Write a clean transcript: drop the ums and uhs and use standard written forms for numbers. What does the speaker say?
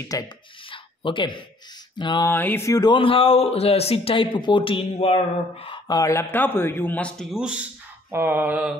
Type. Okay, if you don't have the C type port in your laptop, you must use